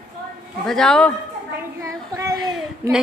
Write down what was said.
बजाओ। नहीं।